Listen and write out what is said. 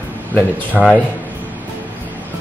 Let me try.